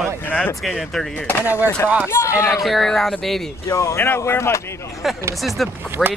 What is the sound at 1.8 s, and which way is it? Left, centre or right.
Speech, right.